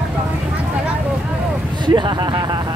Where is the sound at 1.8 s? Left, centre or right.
Right.